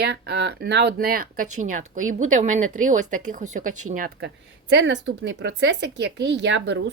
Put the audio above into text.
На одне каченятко. І буде в мене три ось таких ось каченятка. Це наступний процесик, який я беру.